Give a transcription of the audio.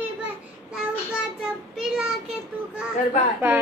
लाऊंगा जब भी लाके दूंगा। कर बाय.